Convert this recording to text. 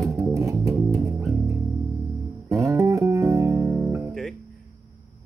Okay.